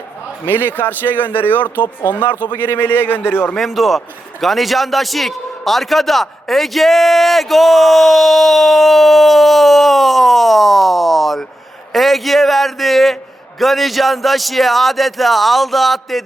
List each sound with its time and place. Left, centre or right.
0.4 s speech: left
3.7 s a man's voice: centre